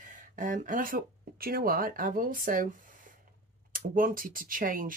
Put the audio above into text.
And I thought, do you know what? I've also wanted to change